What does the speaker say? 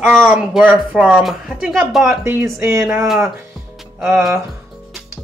Were from, I think I bought these in